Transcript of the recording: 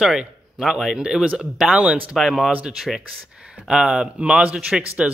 Sorry, not lightened. It was balanced by Mazdatrix. Mazdatrix does